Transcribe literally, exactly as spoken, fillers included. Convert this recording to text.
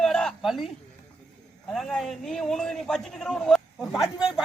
வாடா. பள்ளி. அதாங்க, நீ உனக்கு நீ பச்சிட்டு இருக்கிற உனக்கு ஒரு பாட்டி போய்.